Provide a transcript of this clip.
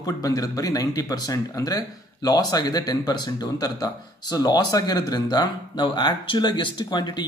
Output ಬಂದಿರೋದು ಬರೀ 90%, ಅಂದರೆ ಲಾಸ್ ಆಗಿದೆ 10% ಅಂತ ಅರ್ಥ. ಸೊ ಲಾಸ್ ಆಗಿರೋದ್ರಿಂದ ನಾವು ಆಕ್ಚುಲ್ ಆಗಿ ಎಷ್ಟು ಕ್ವಾಂಟಿಟಿ